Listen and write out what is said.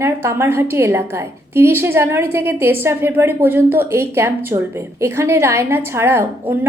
কামারহাটি এলাকায়। 30শে জানুয়ারি থেকে 3রা ফেব্রুয়ারি পর্যন্ত এই ক্যাম্প চলবে। এখানে রায়না ছাড়াও অন্যান্য।